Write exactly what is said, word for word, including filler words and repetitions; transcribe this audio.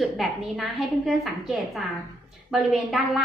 จุดแบบนี้นะ ให้เพื่อนๆสังเกตจากบริเวณด้านล่าง